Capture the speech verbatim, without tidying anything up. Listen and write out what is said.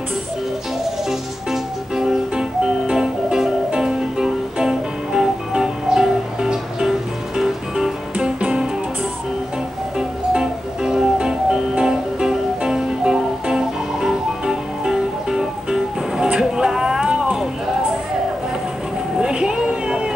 ถึงแล้ว นี่